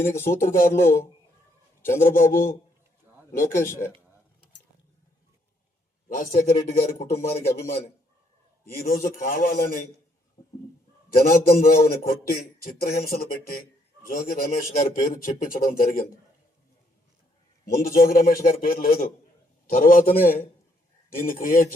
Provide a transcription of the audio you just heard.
దీనికి సూత్రధారులు చంద్రబాబు, లోకేష్, రాజశేఖర రెడ్డి గారి కుటుంబానికి అభిమాని. ఈ రోజు కావాలని జనార్దన్ రావుని కొట్టి చిత్రహింసలు పెట్టి జోగి రమేష్ గారి పేరు చెప్పించడం జరిగింది. ముందు జోగి రమేష్ గారి పేరు లేదు, తర్వాతనే దీన్ని క్రియేట్.